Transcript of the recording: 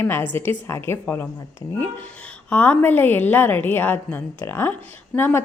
As it is ಹಾಗೆ follow ಮಾಡ್ತೀನಿ. ಆಮೇಲೆ ಎಲ್ಲ ರೆಡಿ ಆದ ನಂತರ ನಮ್ಮ.